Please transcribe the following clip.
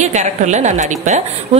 கேரக்டர்ல நான் நடிப்பேன்.